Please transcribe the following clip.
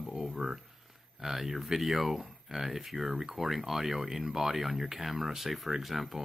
Over your video, if you're recording audio in body on your camera, say for example.